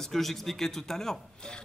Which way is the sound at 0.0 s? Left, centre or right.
Centre.